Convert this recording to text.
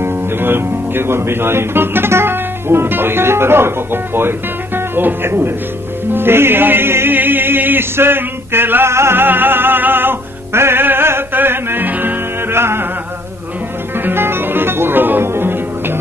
Qué buen vino hay. Pum, pero qué poco poeta. Oh, Dicen que la petenera. Curro.